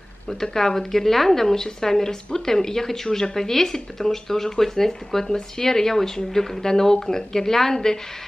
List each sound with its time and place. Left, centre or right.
0.3 s speech: centre